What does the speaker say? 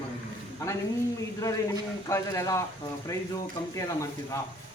ಅಣ್ಣ, ನಿಮ್ಮ ಇದರಲ್ಲಿ ನಿಮ್ಮ ಕಾಲೇಜಲ್ಲೆಲ್ಲ ಪ್ರೈಸು ಕಮಿಟಿ ಎಲ್ಲ ಮಾಡ್ತಿದ್ರಾ?